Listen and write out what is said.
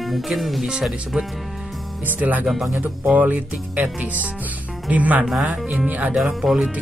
Mungkin bisa disebut istilah gampangnya tuh politik etis, di mana ini adalah politik.